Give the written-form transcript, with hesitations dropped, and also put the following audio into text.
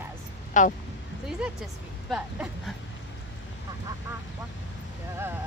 Oh. So he's not just feet, but. Good.